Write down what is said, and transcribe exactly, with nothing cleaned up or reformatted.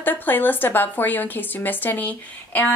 The playlist above for you in case you missed any. And